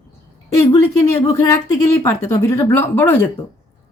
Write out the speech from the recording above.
এগুলিকে নিয়ে ওখানে রাখতে গেলেই পারতে, তোমার ভিডিওটা বড় হয়ে যেত।